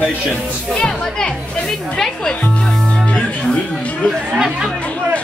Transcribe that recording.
Patient. Yeah, like that. And then backwards.